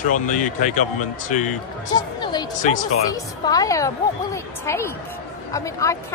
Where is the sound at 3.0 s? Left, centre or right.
Centre.